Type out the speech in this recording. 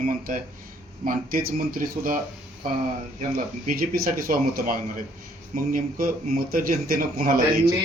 म्हणताय आणि तेच मंत्री सुद्धा यांना बीजेपीसाठी सुद्धा मतं मागणार आहेत. मग नेमकं मतं जनतेनं कोणाला द्यायची? त्यांनी.